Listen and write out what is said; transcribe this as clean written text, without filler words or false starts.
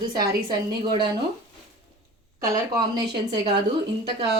శారీస్ అన్నీ కూడాను కలర్ కాంబినేషన్సే కాదు, ఇంత.